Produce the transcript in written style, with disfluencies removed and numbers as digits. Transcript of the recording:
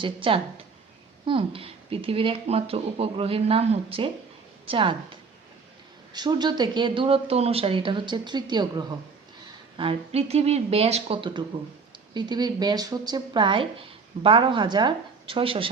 চাঁদ। পৃথিবীর একমাত্র উপগ্রহের নাম হচ্ছে চাঁদ। সূর্য থেকে দূরত্ব অনুসারে এটা হচ্ছে তৃতীয় গ্রহ। আর পৃথিবীর ব্যাস কতটুকু? পৃথিবীর ব্যাস হচ্ছে প্রায় 12,600।